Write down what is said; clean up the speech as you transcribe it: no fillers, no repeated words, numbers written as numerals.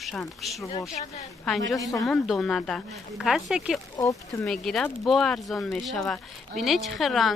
Хушрувош 50 сомон донада. Касе ки опт мегира, бо арзон мешава. Бинед, чӣ хел.